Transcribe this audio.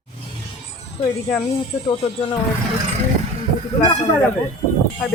তো এদিকে আমি হচ্ছে টোটোর জন্য ওয়েট করছি, যেহেতু প্ল্যাটফর্মে যাবো। আর।